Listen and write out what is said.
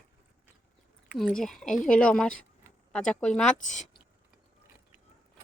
যে এই হলো আমার তাজা কই মাছ।